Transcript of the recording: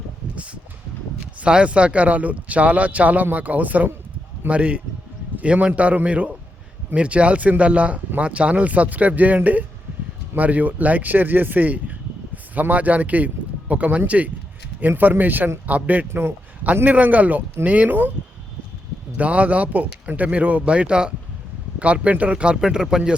సహాయ సహకారాలు చాలా చాలా మాకు అవసరం. మరి ఏమంటారు మీరు? మీరు చేయాల్సిందల్లా మా ఛానల్ సబ్స్క్రైబ్ చేయండి మరియు లైక్, షేర్ చేసి సమాజానికి ఒక మంచి ఇన్ఫర్మేషన్ అప్డేట్ను అన్ని రంగాల్లో నేను దాదాపు అంటే మీరు బయట కార్పెంటర్ పని.